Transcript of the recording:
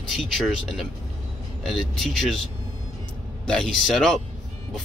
Teachers and the teachers that he set up.